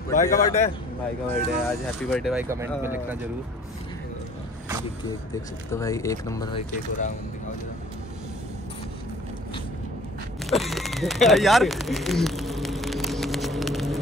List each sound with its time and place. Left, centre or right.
0.1 s a man's voice: left
1.3 s speech: centre
5.7 s speech: centre
10.5 s a sound: centre